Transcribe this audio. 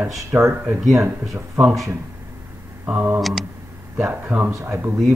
And start again is a function that comes, I believe,